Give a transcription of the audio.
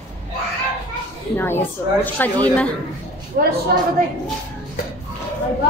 هنا سروج قديمة.